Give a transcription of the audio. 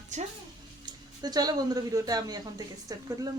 আচ্ছা, তো চলো বন্ধুরা, ভিডিওটা আমি এখন থেকে স্টার্ট করলাম।